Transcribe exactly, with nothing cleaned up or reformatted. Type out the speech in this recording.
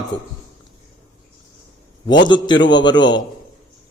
ಓದುತ್ತಿರುವವರು.